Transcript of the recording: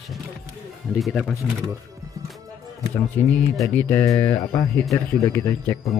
Nanti kita pasang dulu. Pasang sini tadi heater sudah kita cek.